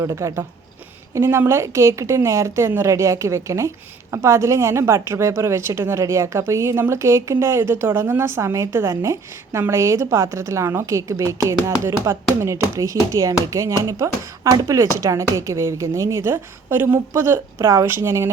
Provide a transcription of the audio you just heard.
കൊടുക്കാം കേട്ടോ. ഇനി നമ്മൾ കേക്ക് ടിൻ നേരത്തെ ഒന്ന് റെഡിയാക്കി വെക്കണേ. അപ്പോൾ അതിൽ ഞാൻ ബട്ടർ പേപ്പർ വെച്ചിട്ടൊന്ന് റെഡിയാക്കുക. അപ്പോൾ ഈ നമ്മൾ കേക്കിന്റെ ഇത് തുടങ്ങുന്ന സമയത്ത് തന്നെ നമ്മൾ ഏത് പാത്രത്തിലാണോ കേക്ക് ബേക്ക് ചെയ്യുന്നത് അതൊരു 10 മിനിറ്റ് പ്രീഹീറ്റ് ചെയ്യാൻ വെക്കുക. ഞാനിപ്പോൾ അടുപ്പിൽ വെച്ചിട്ടാണ് കേക്ക് വേവിക്കുന്നത്. ഇനി ഇത് ഒരു 30 പ്രാവശ്യം ഞാനിങ്ങനെ